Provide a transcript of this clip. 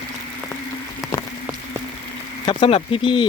ครับสำหรับพี่